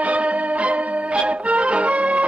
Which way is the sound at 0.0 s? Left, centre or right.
Right.